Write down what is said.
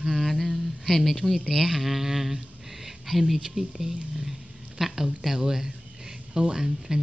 下啦，係咪鍾意嗲下？係咪鍾意嗲啊？發吽哣啊，好眼瞓。